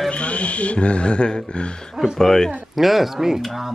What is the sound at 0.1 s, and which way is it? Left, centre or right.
Speech, left.